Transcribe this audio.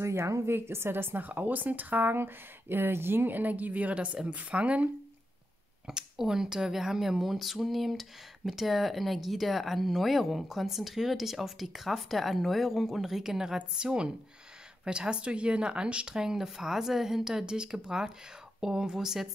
Yang-Weg ist ja das nach außen tragen, Yin-Energie wäre das Empfangen. Und wir haben hier Mond zunehmend mit der Energie der Erneuerung. Konzentriere dich auf die Kraft der Erneuerung und Regeneration. Vielleicht hast du hier eine anstrengende Phase hinter dich gebracht, wo es jetzt